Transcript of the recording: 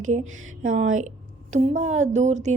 ತುಂಬ ದೂರದಿಂದ.